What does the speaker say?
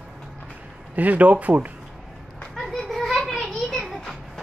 This is dog food.